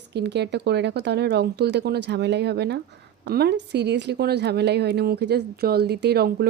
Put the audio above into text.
Skin কেয়ারটা করে রাখো, তাহলে রং তুলতে কোনো ঝামেলাই হবে না। আমার সিরিয়াসলি কোনো ঝামেলাই হয়নি, মুখে জাস্ট জল দিতেই রঙগুলো।